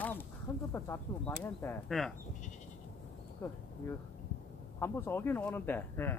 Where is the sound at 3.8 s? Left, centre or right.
Centre.